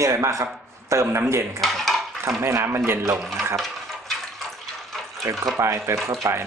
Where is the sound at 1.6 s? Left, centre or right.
Centre.